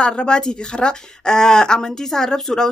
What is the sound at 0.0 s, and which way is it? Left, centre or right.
A woman's voice, left.